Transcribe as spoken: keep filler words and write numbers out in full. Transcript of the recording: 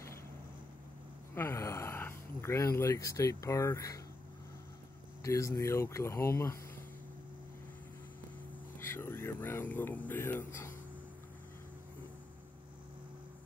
Ah, Grand Lake State Park, Disney, Oklahoma. Show you around a little bit.